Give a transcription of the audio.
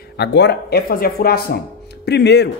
Agora é fazer a furação. Primeiro,